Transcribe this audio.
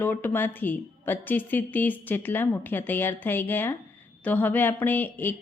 લોટમાંથી 25થી 30 જેટલા મુઠિયા તૈયાર થઈ ગયા. તો હવે આપણે એક